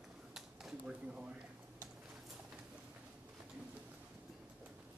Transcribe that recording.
Keep working hard.